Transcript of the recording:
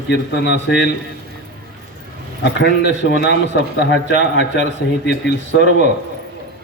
कीर्तन असेल, अखंड शिवनाम सप्ताहाच्या आचारसंहितेतील सर्व.